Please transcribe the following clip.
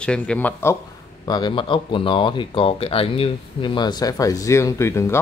Trên cái mặt ốc, và cái mặt ốc của nó thì có cái ánh nhưng mà sẽ phải riêng tùy từng góc.